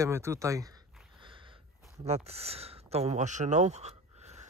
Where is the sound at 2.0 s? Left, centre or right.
Centre.